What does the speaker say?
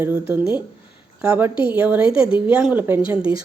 జరుగుతుంది. కాబట్టి ఎవరైతే దివ్యాంగుల పెన్షన్